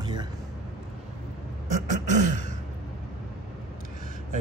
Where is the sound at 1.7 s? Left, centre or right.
Right.